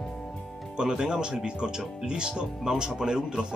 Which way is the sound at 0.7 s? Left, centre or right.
Right.